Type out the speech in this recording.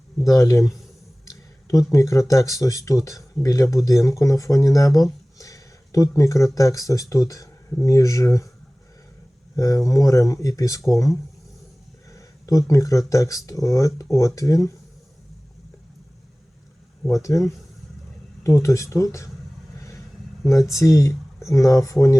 Далі. Тут мікротекст ось тут біля будинку на фоні неба. Тут мікротекст ось тут між морем і піском. Тут мікротекст от він. От він. Тут ось тут. На фоні.